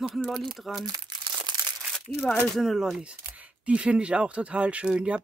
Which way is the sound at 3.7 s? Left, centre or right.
Right.